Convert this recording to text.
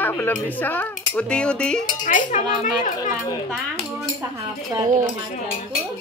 Belum bisa. Uti, Uti. Selamat ulang tahun sahabat remajaku.